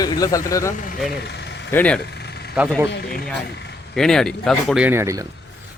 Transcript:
ഉള്ള സ്ഥലത്തിൽ വരുന്ന ഏണിയാട്, കാസർഗോഡ് ഏണിയാടി, കാസർഗോഡ് ഏണിയാടിയിലാണ്.